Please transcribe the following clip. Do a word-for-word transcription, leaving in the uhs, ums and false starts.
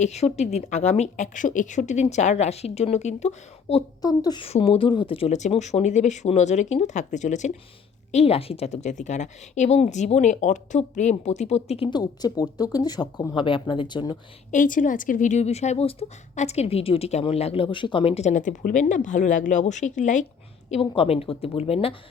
একষট্টি দিন, আগামী একশো একষট্টি দিন চার রাশির জন্য কিন্তু অত্যন্ত সুমধুর হতে চলেছে এবং শনিদেবের সুনজরে কিন্তু থাকতে চলেছেন এই রাশির জাতক জাতিকারা, এবং জীবনে অর্থ, প্রেম, প্রতিপত্তি কিন্তু উপচে পড়তেও কিন্তু সক্ষম হবে আপনাদের জন্য। এই ছিল আজকের ভিডিওর বিষয়বস্তু। আজকের ভিডিওটি কেমন লাগলো অবশ্যই কমেন্টে জানাতে ভুলবেন না। ভালো লাগলে অবশ্যই একটি লাইক এবং কমেন্ট করতে ভুলবেন না।